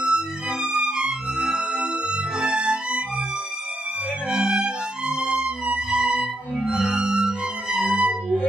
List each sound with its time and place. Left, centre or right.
0.0 s music: right
4.3 s music: right